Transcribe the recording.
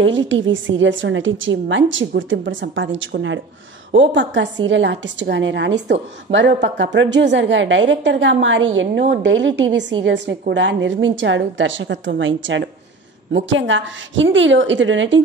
Daily TV సీరియల్స్లో నటించి మంచి గుర్తింపును సంపాదించుకున్నాడు. ఓ పక్క సీరియల్ ఆర్టిస్టుగానే రాణిస్తూ మరో పక్క ప్రొడ్యూసర్గా, డైరెక్టర్గా మారి ఎన్నో డైలీ టీవీ సీరియల్స్ని కూడా నిర్మించాడు, దర్శకత్వం వహించాడు. ముఖ్యంగా హిందీలో ఇతడు నటించిన